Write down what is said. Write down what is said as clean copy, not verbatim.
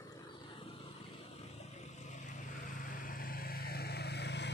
(no speech)